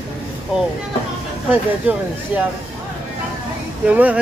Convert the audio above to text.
哦，看起来就很香，有没有？